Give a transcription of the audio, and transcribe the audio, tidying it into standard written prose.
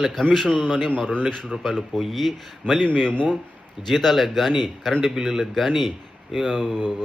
కమిషన్లోనే మా 2 లక్షల రూపాయలు పోయి మళ్ళీ మేము జీతాలకు కానీ కరెంటు బిల్లులకు కానీ.